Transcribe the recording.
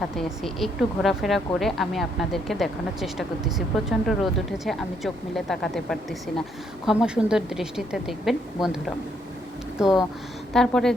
সাথে আছি। একটু ঘোরাফেরা করে আমি আপনাদেরকে দেখানোর চেষ্টা করতেছি। প্রচণ্ড রোদ উঠেছে, আমি চোখ মিলে তাকাতে পারতেছি না। ক্ষমা সুন্দর দৃষ্টিতে দেখবেন বন্ধুরা। তো তারপরে।